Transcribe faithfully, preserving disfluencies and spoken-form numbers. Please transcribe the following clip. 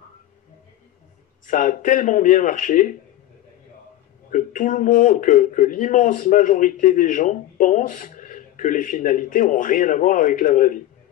Ça a tellement bien marché que tout le monde, que, que l'immense majorité des gens pensent que les finalités ont rien à voir avec la vraie vie.